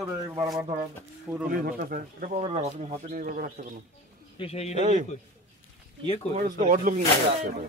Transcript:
বারবার ধরো পুলিশ ধরতেছে, এটা পকেটে রাখো, তুমি হাতে নিয়ে এভাবে রাখছো কেন? ইয়ে কই? Odd looking.